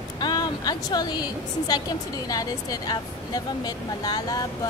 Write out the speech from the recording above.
Actually, since I came to the United States, I've never met Malala, but.